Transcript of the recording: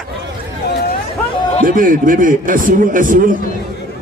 Bébé, bébé, ẹ̀sìnwó, ẹ̀sìnwó.